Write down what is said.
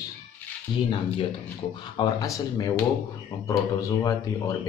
ये नाम दिया था उनको। और असल में वो प्रोटोजोआ थे और।